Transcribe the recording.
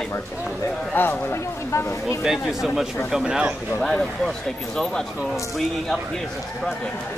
Ah, wala. Well, thank you so much for coming out. Well, of course, thank you so much for bringing up here such project.